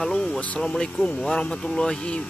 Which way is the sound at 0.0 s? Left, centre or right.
Centre.